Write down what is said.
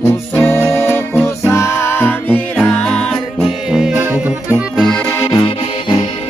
Tus ojos a mirarte.